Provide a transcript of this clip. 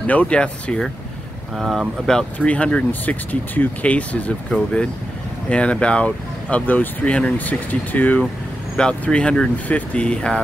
No deaths here. About 362 cases of COVID, and about of those 362, about 350